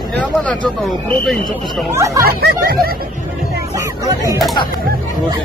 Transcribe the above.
いや、まだちょっとプロテインちょっとしか飲んでない。